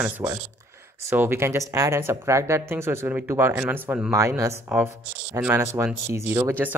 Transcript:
Minus 1. So we can just add and subtract that thing. So it's going to be 2 power n minus 1 minus of n minus 1 c0, which just